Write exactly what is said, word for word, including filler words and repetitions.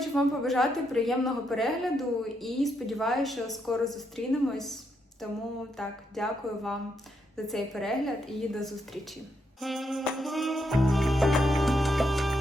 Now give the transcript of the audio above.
Хочу вам побажати приємного перегляду і сподіваюся, що скоро зустрінемось. Тому так, дякую вам за цей перегляд і до зустрічі!